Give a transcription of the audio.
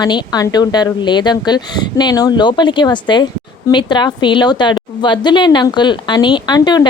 అని అంటూ ఉంటారు. లేదంకుల్, నేను లోపలికి వస్తే మిత్ర ఫీల్ అవుతాడు, వద్దులేండి అంకుల్ అని అంటూ ఉంటారు.